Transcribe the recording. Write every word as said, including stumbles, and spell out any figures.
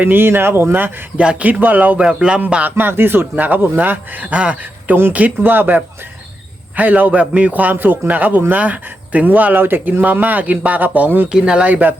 นี้นะครับผมนะ อย่าคิดว่าเราแบบลำบากมากที่สุดนะครับผมนะอ่าจงคิดว่าแบบ ให้เราแบบมีความสุขนะครับผมนะ ถึงว่าเราจะกินมาม่ากินปลากระป๋องกินอะไรแบบ